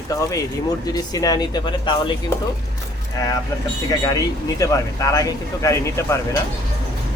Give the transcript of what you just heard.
হবে। এই রিমোট যদি ছিনায় নিতে পারে তাহলে কিন্তু আপনার কাছ থেকে গাড়ি নিতে পারবে, তার আগে কিন্তু গাড়ি নিতে পারবে না।